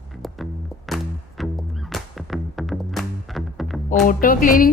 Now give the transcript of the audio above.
Auto cleaning.